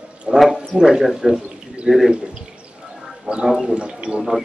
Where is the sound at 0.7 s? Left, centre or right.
Centre.